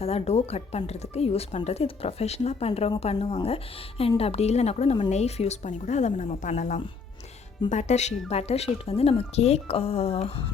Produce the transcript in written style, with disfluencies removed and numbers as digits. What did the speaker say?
அதாவது to cut பண்ணுறதுக்கு use பண்ணுறது. இது ப்ரொஃபஷ்னலாக பண்ணுறவங்க பண்ணுவாங்க. அண்ட் அப்படி இல்லைனா கூட நம்ம நெய்ஃப் யூஸ் பண்ணி கூட அதை நம்ம பண்ணலாம். பட்டர் ஷீட் வந்து நம்ம கேக்.